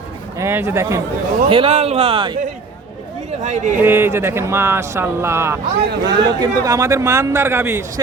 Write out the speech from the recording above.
এই যে দেখেন হেলাল ভাই, এই যে দেখেন মাশাআল্লাহ, এগুলো কিন্তু আমাদের মান্দার গাবি।